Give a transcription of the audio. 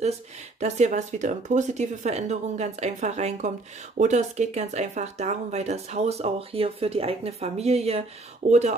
Ist, dass hier was wieder in positive Veränderungen ganz einfach reinkommt. Oder es geht ganz einfach darum, weil das Haus auch hier für die eigene Familie oder